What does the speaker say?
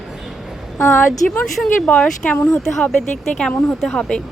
জীবনসঙ্গীর বয়স কেমন হতে হবে, দেখতে কেমন হতে হবে?